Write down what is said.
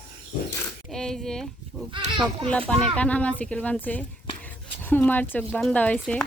এই যে সব পোলা পানে কানামাছি খেল বানছে, উমার চোখ বান্ধা হয়েছে।